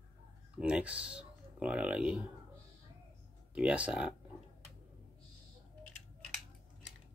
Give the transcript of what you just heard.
Next, kalau ada lagi biasa.